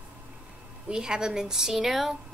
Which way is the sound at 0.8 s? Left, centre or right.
Centre.